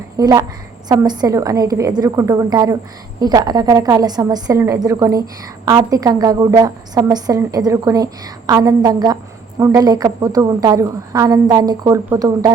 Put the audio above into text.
ఇలా సమస్యలు అనేటివి ఎదుర్కొంటూ ఉంటారు. ఇక రకరకాల సమస్యలను ఎదుర్కొని ఆర్థికంగా కూడా సమస్యలను ఎదుర్కొని ఆనందంగా ఉండలేకపోతూ ఉంటారు. ఆనందాన్ని కోల్పోతూ ఉంటారు.